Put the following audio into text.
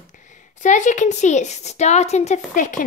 So as you can see, it's starting to thicken.